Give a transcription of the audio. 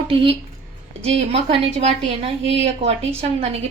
मोठी ही जी मखाण्याची वाटी आहे ना, ही एक वाटी शेंगदाणे.